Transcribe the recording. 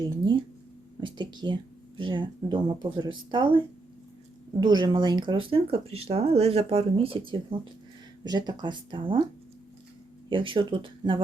Ось такі вже вдома повиростали. Дуже маленька рослинка прийшла, але за пару місяців от вже така стала. Якщо тут на